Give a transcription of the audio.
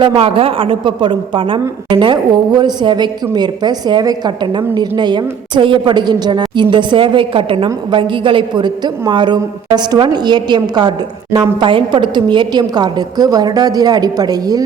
மூலமாக அனுப்பப்படும் பணம் என ஒவ்வொரு சேவைக்கும் ஏற்ப சேவை கட்டணம் நிர்ணயம் செய்யப்படுகின்றன. இந்த சேவை கட்டணம் வங்கிகளை பொறுத்து மாறும். First one, ATM card. நாம் பயன்படுத்தும் ஏடிஎம் கார்டுக்கு வருடாந்திர அடிப்படையில்.